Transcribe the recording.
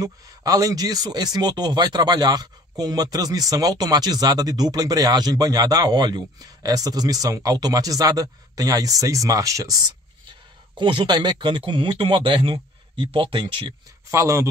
Além disso, esse motor vai trabalhar com uma transmissão automatizada de dupla embreagem banhada a óleo. Essa transmissão automatizada tem aí 6 marchas. Conjunto aí mecânico muito moderno e potente. Falando